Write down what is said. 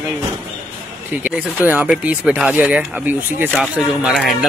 ठीक है, देख सकते हो यहाँ पे पीस बैठा दिया गया है। अभी उसी के हिसाब से जो हमारा हैंडल।